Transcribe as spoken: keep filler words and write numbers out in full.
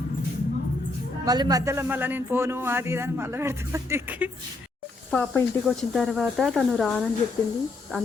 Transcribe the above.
మళ్ళీ మధ్యలో మళ్ళీ నేను పోను అది ఇది అని మళ్ళీ పెడతా. పాప ఇంటికి వచ్చిన తర్వాత తను రానని చెప్పింది.